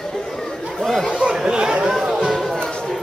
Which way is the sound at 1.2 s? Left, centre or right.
Centre.